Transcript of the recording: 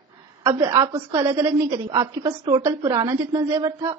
अब आप उसको अलग अलग नहीं करेंगे, आपके पास टोटल पुराना जितना जेवर था।